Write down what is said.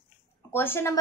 Question number